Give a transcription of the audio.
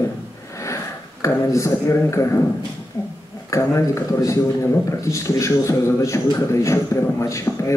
Команде соперника, команде, которая сегодня, практически решила свою задачу выхода еще в первом матче.